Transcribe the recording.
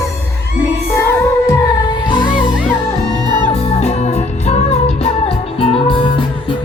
ไม่สนเลย